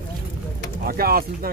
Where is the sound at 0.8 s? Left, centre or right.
Right.